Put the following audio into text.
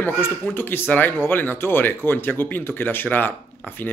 A questo punto chi sarà il nuovo allenatore, con Tiago Pinto che lascerà a fine